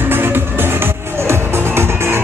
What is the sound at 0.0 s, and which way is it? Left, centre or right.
Music, right.